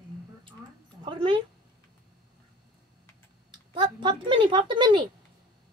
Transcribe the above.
Pop the mini. Pop the mini, pop the mini.